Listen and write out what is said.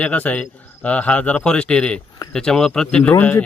कसा आहे, हा जरा फॉरेस्ट एरिया आहे, त्याच्यामुळे प्रत्येक ड्रोनची.